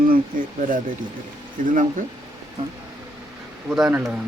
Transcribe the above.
ഒന്നും വരാത്ത രീതിയിൽ ഇത് നമുക്ക് ഊതാനുള്ളതാണ്.